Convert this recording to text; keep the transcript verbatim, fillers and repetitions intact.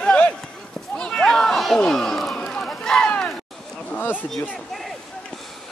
Oh. Ah, c'est dur ça.